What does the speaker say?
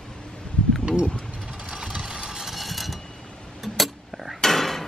Ooh. There.